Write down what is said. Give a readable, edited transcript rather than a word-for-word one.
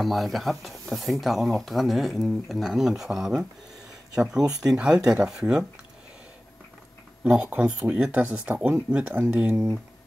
Mal gehabt. Das hängt da auch noch dran, ne, in einer anderen Farbe. Ich habe bloß den Halter dafür noch konstruiert, dass es da unten mit an den